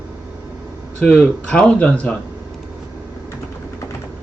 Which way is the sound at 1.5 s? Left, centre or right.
Centre.